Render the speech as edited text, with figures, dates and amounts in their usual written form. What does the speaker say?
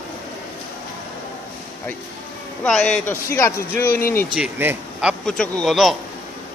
はい。ほな、4月12日ね、アップ直後の。